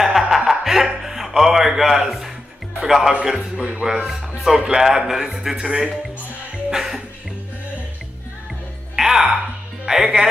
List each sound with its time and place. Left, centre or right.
0.0 s music: centre
2.8 s speech: centre
6.7 s music: centre
8.9 s music: centre
9.8 s speech: centre